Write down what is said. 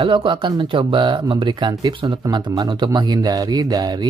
Lalu aku akan mencoba memberikan tips untuk teman-teman untuk menghindari dari